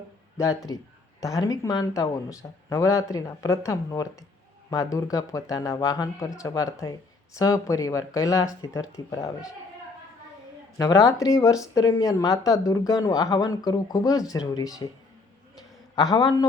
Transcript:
શૈલદાત્રી. ધાર્મિક માનતાઓ અનુસાર નવરાત્રિના પ્રથમ નોરતે મા દુર્ગા પોતાના વાહન પર સવાર થઈ સહપરિવાર કૈલાસથી ધરતી પર આવે છે. નવરાત્રિ વર્ષ દરમિયાન માતા દુર્ગાનું આહવાન કરવું ખૂબ જ જરૂરી છે. આહવાનનો.